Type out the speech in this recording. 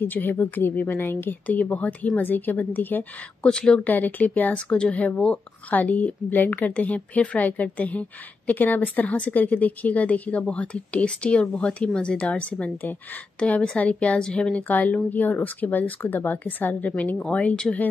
जो है वो ग्रेवी बनाएंगे। तो ये बहुत ही मज़े की बनती है। कुछ लोग डायरेक्टली प्याज को जो है वो खाली ब्लेंड करते हैं फिर फ्राई करते हैं, लेकिन आप इस तरह से करके देखिएगा बहुत ही टेस्टी और बहुत ही मज़ेदार से बनते हैं। तो यहाँ पे सारी प्याज जो है मैं निकाल लूँगी और उसके बाद उसको दबा के सारा रिमेनिंग ऑयल जो है।